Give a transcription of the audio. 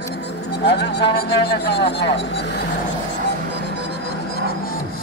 Əziz xanımlar və cənablar.